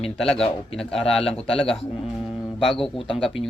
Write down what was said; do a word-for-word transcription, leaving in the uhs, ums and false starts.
Talaga o pinag-aralan ko talaga kung bago ko tanggapin yung